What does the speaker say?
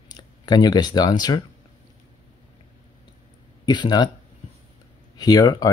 Can you guess the answer? If not, here are